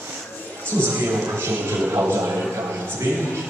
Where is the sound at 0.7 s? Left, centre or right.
Right.